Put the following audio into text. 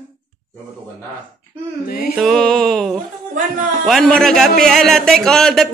Two. One more. One more agapi. Ala, take all the